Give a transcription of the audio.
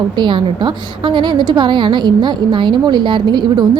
Out ചെയ്യാണ് കേട്ടോ. അങ്ങനെ എന്നിട്ട് പറയാണ്, ഇന്ന് ഈ നയനമോൾ ഇല്ലായിരുന്നെങ്കിൽ ഇവിടെ ഒന്നും